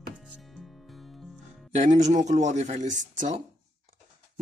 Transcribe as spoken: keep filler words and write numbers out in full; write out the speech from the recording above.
يعني مجموع كل وظيفة على ستة.